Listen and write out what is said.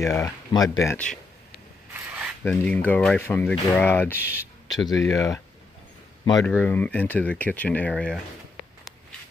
Mud bench. Then you can go right from the garage to the mudroom into the kitchen area.